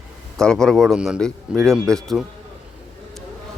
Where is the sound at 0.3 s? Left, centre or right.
Centre.